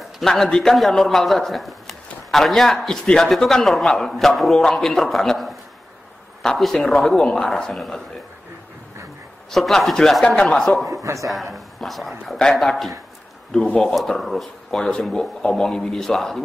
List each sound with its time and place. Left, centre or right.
0.2 s a man's voice: centre
9.5 s a man's voice: centre
10.2 s speech: centre
10.9 s a man's voice: right
11.5 s a man's voice: centre
13.7 s speech: centre